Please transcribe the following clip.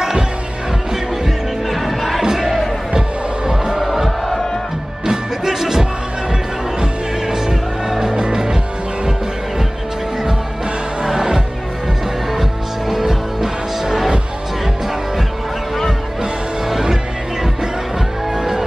This is one that we don't miss. Come on, baby, let me take you on a ride. Side by side, tick tock, never. Me and you, girl.